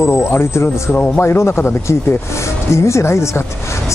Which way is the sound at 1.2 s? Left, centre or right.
Left.